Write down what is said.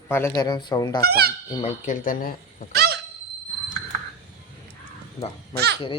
പലതരം സൗണ്ടാക്കാം. ഈ മൈക്കിൽ തന്നെ ആക്കാം. ഇതാ മൈക്കിൽ.